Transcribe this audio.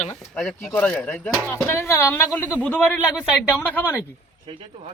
আচ্ছা কি করা যায় রাইদা? পাঁচটা কাঁকড়া রান্না করলে তো বুধবারই লাগবে সাইডটা, আমরা খাবা নাকি? সেইটাই তো।